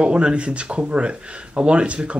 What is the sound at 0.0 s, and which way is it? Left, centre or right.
Speech, right.